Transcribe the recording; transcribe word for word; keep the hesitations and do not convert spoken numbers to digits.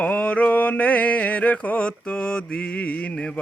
মরণের কত দিন।